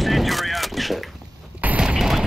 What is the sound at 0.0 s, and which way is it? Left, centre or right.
Gunshot, centre.